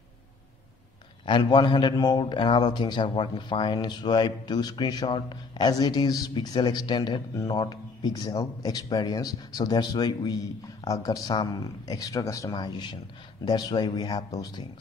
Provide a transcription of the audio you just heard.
And one-handed mode and other things are working fine. Swipe to screenshot, as it is Pixel Extended, not Pixel Experience, so that's why we got some extra customization. That's why we have those things.